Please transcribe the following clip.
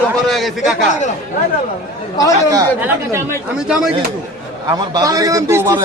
Over হয়ে গেছি কাকা। আমি জামাই কিন্তু। আমার বাজারে কিন্তু ওভার।